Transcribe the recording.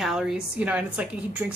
Calories, you know, and it's like he drinks.